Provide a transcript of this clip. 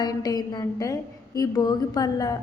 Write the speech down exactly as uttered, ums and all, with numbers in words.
Point ఏంటంటే ఈ భోగి పళ్ళ.